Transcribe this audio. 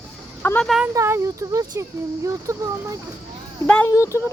Ama ben daha YouTuber çekiyorum. YouTube olmak. Ben YouTuber.